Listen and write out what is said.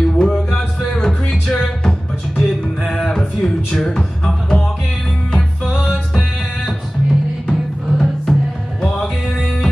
You were God's favorite creature, but you didn't have a future. I'm walking in your footsteps. Walking in your